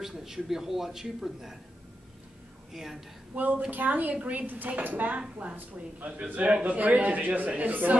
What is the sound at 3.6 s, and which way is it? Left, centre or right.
A man's voice, right.